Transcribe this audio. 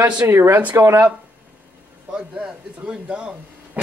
Mention your rent's going up? Fuck that, it's going down.